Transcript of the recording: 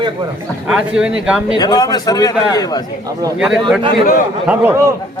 આ સિવાયની ગામની કોઈ પણ સુવિધા ક્યારેક ઘટતી હોય. સાંભળો.